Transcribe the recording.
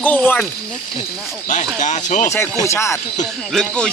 กู้อวน นึกถึงหน้าอก ไปจ้าโชว์ ไม่ใช่กู้ชาติ หรือกู้